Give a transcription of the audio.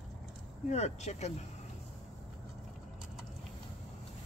You're a chicken.